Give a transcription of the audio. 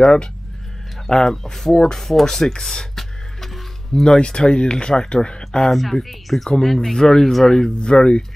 Yard. Ford 46, nice tidy little tractor, becoming very, very, very